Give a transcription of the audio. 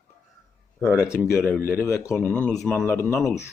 Öğretim görevlileri ve konunun uzmanlarından oluşur.